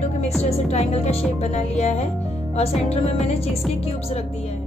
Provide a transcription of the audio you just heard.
के मिक्सचर से ट्रायंगल का शेप बना लिया है और सेंटर में मैंने चीज़ के क्यूब्स रख दिया है।